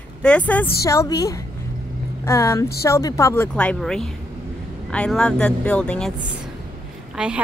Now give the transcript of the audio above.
This is Shelby Public Library. I love that building. I